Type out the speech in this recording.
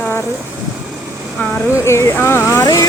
6 6 7 6 7.